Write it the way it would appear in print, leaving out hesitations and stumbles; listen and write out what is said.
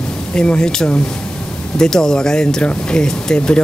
Hemos hecho de todo acá adentro, pero.